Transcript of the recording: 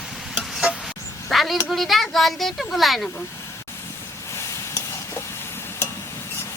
চালের গুঁড়িটা জল দিয়ে একটু গুলায় নেব।